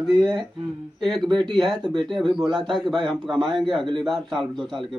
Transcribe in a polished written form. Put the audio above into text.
दिए। एक बेटी है तो बेटे अभी बोला था कि भाई हम कमाएंगे अगली बार साल 2 साल के।